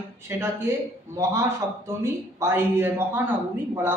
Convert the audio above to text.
সেটাকে মহাসপ্তমী বা এই মহানবমী বলা।